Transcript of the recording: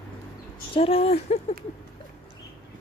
Tara!